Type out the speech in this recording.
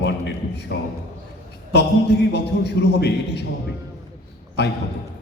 নবান্নের উৎসব। তখন থেকেই বছর শুরু হবে, এটাই স্বাভাবিক। তাই হতো।